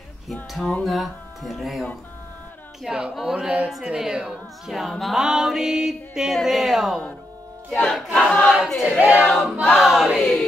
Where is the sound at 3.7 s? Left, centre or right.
Centre.